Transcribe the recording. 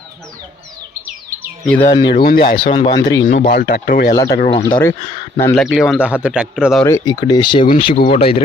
ಇದು ನಿಡಗುಂದಿ ಐಸೋನ್ ಬಂತ್ರಿ. ಇನ್ನೂ ಭಾಳ ಟ್ರ್ಯಾಕ್ಟರ್ಗಳು, ಎಲ್ಲ ಟ್ರ್ಯಾಕ್ಟರ್ಗಳು ಬಂದಾವ್ರಿ. ನನ್ನ ಲೆಕ್ಕಲಿ ಒಂದು 10 ಟ್ರ್ಯಾಕ್ಟರ್ ಅದಾವ್ರಿ. ಈ ಕಡೆ ಶೇಗುನ್ಶಿ ಕುಬೋಟ ಐತ್ರಿ.